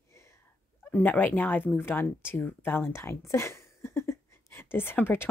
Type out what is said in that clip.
Not right now, I've moved on to Valentine's. December